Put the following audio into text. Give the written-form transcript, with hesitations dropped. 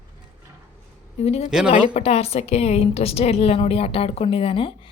ಇವನಿಗಂತೂ ಗಾಳಿಪಟ ಆರ್ಸೋಕ್ಕೆ ಇಂಟ್ರೆಸ್ಟೇ ಇರಲಿಲ್ಲ ನೋಡಿ, ಆಟ ಆಡ್ಕೊಂಡಿದ್ದಾನೆ.